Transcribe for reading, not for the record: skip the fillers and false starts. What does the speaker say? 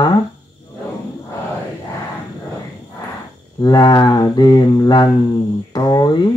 Là điềm lành tối.